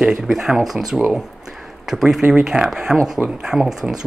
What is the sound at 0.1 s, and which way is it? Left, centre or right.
Speech, centre.